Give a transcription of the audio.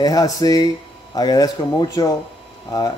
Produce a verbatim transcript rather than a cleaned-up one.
Es así, agradezco mucho. Uh,